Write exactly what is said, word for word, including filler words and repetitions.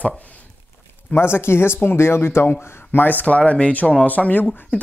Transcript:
Mas aqui respondendo então mais claramente ao nosso amigo, então